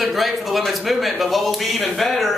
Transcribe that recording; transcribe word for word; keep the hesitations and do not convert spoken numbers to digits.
Great for the women's movement, but what will be even better